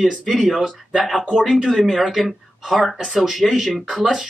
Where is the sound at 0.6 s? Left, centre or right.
Centre.